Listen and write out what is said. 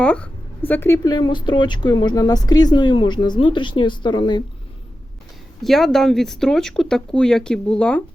Закріплюємо строчкою, можна наскрізною, можна з внутрішньої сторони. Я дам відстрочку таку, як і була.